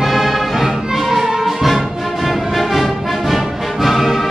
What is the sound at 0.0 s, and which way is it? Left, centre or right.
Music, centre.